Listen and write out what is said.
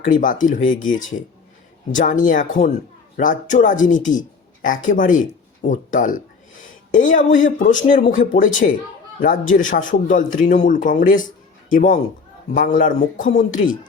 চাকরি বাতিল হয়ে গিয়েছে, যা নিয়ে এখন রাজ্য রাজনীতি একেবারে উত্তাল। এই আবহে প্রশ্নের মুখে পড়েছে রাজ্যের শাসক দল তৃণমূল কংগ্রেস এবং বাংলার মুখ্যমন্ত্রী।